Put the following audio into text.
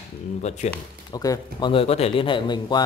vận chuyển. Ok, mọi người có thể liên hệ mình qua.